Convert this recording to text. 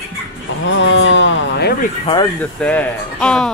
Ah, every card in the set.